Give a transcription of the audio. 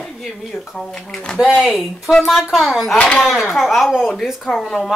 Give me a cone, honey. Babe, put my cone down. I want this cone on my.